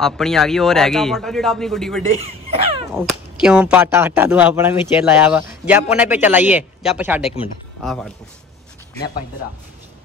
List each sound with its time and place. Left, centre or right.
0.0 s speech: centre
2.2 s speech: centre
2.9 s speech: centre